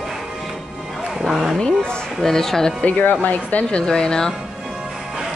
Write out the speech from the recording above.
Lonnie's. Lynn is trying to figure out my extensions right now.